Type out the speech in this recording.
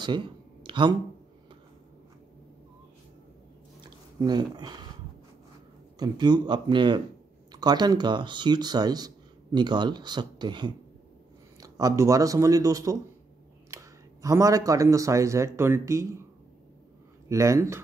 से हम अपने कार्टन का शीट साइज़ निकाल सकते हैं। आप दोबारा समझ लीजिए दोस्तों, हमारा कार्टन का साइज़ है 20 लेंथ।